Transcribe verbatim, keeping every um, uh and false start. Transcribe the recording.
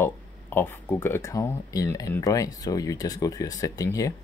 Of Google account in Android, so you just go to your setting here.